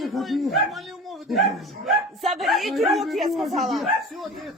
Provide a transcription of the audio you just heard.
Нормальні умови. Заберіть руки, я сказала. Все, тихо.